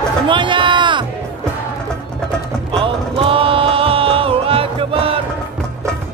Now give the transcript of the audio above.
Semuanya. Allahu Akbar.